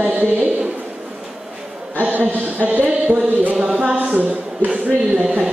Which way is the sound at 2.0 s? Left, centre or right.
Right.